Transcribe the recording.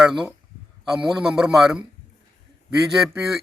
ആയിരുന്നു. ആ 3 മെമ്പർമാരും BJP.